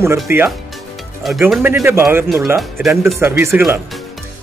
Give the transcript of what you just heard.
ഉണർത്തിയ ഗവൺമെന്റിന്റെ ഭാഗത്തു നിന്നുള്ള രണ്ട് സർവീസുകളാണ്.